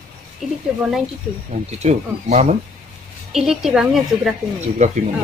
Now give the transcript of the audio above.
इलेक्टिभआव 92। 92। मामोन? इलेक्टिभ आंनिया जुग्राफिमोन। जुग्राफिमोन।